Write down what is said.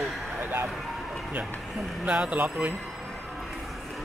ហើយដើម យ៉ាដើរត្រឡប់ទៅវិញ។